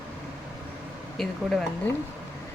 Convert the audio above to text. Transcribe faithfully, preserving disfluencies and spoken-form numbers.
இது கூட வந்து.